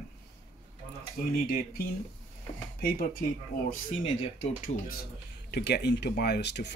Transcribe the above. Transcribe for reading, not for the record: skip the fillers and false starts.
You need a pin, paper clip or SIM ejector tools to get into BIOS to.